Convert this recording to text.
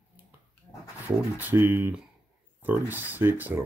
42, 36, and a